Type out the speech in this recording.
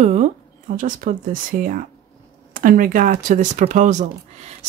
I'll just put this here in regard to this proposal.